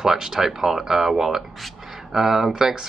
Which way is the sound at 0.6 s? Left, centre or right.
Centre.